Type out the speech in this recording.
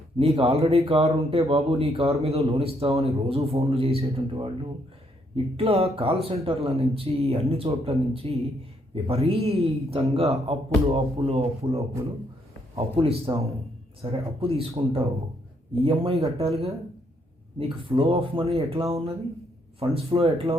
నీకు already car ఉంటే బాబు నీ కారు మీద లోన్ ఇస్తామని రోజు ఫోన్లు చేసేటువంటి వాళ్ళు, ఇట్లా కాల్ సెంటర్ల నుంచి అన్ని చోట్ల నుంచి విపరీతంగా అప్పులు అప్పులు అప్పులు అప్పులు అప్పులు ఇస్తాము. సరే, అప్పు తీసుకుంటావు, ఈఎంఐ కట్టాలిగా. నీకు flow of money ఎట్లా ఉన్నది, ఫండ్స్ ఫ్లో ఎట్లా?